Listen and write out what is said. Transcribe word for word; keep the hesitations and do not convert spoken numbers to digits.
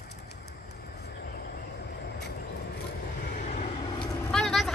把这个。